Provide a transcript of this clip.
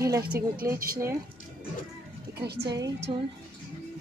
Hier legde ik mijn kleedjes neer. Ik kreeg thee toen.